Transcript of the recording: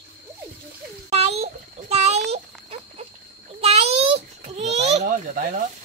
Giơ tay đó, giơ tay đó.